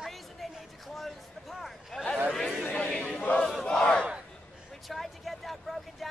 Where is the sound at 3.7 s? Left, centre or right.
Centre.